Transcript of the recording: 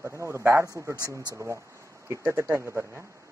பார்த்தீங்கன்னா ஒரு பேர் ஃபுட்டட் ஷூன்னு சொல்லுவோம். கிட்டத்தட்ட இங்கே பாருங்கள்.